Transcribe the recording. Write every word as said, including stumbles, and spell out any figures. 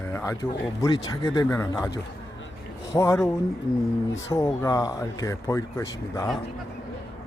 아주 물이 차게 되면 아주 호화로운 음, 소가 이렇게 보일 것입니다.